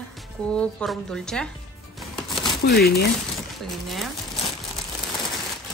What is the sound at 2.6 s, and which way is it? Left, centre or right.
Speech, left.